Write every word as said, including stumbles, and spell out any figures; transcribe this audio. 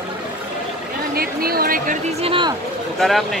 मेरा नेट नहीं हो रहा है, कर दीजिए ना। तो करा आपने।